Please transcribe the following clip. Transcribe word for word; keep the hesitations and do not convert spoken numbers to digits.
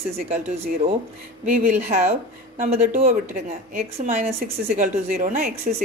Is equal to zero. We will have, நம்ம இந்த டூவை விட்டுருங்க, x minus six is equal to ஜீரோனா X is.